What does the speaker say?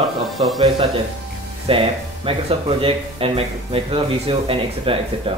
Lots of software such as SAP, Microsoft Project, and Microsoft Visio, and etc. etc.